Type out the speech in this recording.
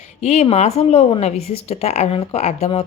ఈ మాసంలో ఉన్న విశిష్టత మనకు అర్థమవుతుంది.